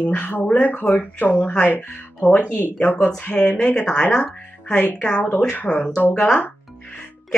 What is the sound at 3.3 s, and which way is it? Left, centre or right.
Speech, left.